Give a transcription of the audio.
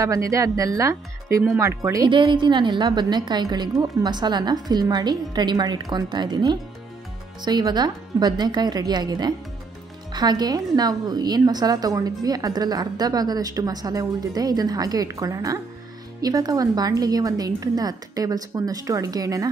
ಬಂದಿದೆ, ಅದನ್ನೆಲ್ಲ ರಿಮೂವ್ ಮಾಡ್ಕೊಳ್ಳಿ. ಇದೇ ರೀತಿ ನಾನೆಲ್ಲ ಬದನೆಕಾಯಿಗಳಿಗೂ ಮಸಾಲಾನ ಫಿಲ್ ಮಾಡಿ ರೆಡಿ ಮಾಡಿ ಇಟ್ಕೊತಾ ಇದ್ದೀನಿ. ಸೊ ಇವಾಗ ಬದನೆಕಾಯಿ ರೆಡಿಯಾಗಿದೆ. ಹಾಗೆ ನಾವು ಏನು ಮಸಾಲ ತೊಗೊಂಡಿದ್ವಿ ಅದರಲ್ಲಿ ಅರ್ಧ ಭಾಗದಷ್ಟು ಮಸಾಲೆ ಉಳಿದಿದೆ, ಇದನ್ನು ಹಾಗೆ ಇಟ್ಕೊಳ್ಳೋಣ. ಇವಾಗ ಒಂದು ಬಾಣಲಿಗೆ ಒಂದು 8ರಿಂದ 10 ಟೇಬಲ್ ಸ್ಪೂನಷ್ಟು ಅಡುಗೆ ಎಣ್ಣೆನ.